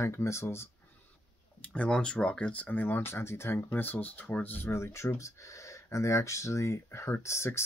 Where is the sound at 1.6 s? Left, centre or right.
Left.